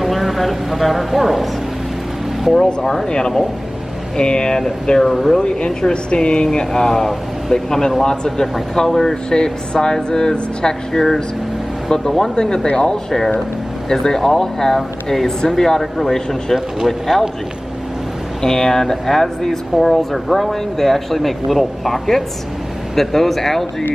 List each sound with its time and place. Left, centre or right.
0.0 s speech: centre
2.5 s speech: centre
3.1 s speech: left
5.0 s speech: centre
5.4 s speech: left
6.7 s speech: centre
7.5 s speech: left
10.9 s speech: centre
12.2 s speech: left
13.8 s speech: centre
17.1 s a man's voice: centre
18.4 s speech: centre